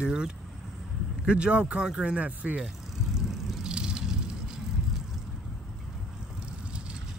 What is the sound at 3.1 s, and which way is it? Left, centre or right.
Vehicle, centre.